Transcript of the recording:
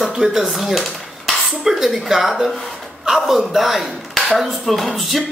Estatuetazinha super delicada. A Bandai faz os produtos de